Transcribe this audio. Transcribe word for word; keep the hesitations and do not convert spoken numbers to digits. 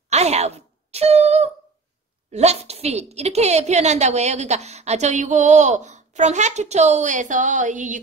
I have two left feet 이렇게 표현한다고 해요. 그러니까 아, 저 이거 from head to toe에서 이.